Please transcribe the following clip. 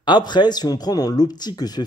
Après, si on prend dans l'optique que ce